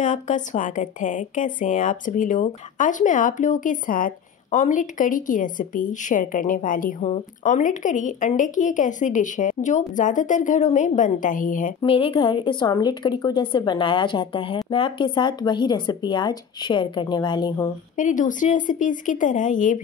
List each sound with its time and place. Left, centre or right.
0.0 s a woman's voice: left
11.8 s a woman's voice: left
17.9 s a woman's voice: left